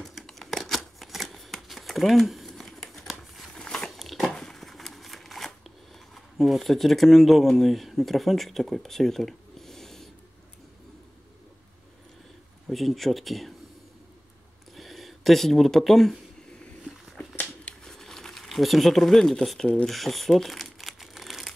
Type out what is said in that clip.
Откроем. Вот, кстати, рекомендованный микрофончик такой, посоветовали. Очень четкий. Тестить буду потом. 800 рублей где-то стоил, или 600.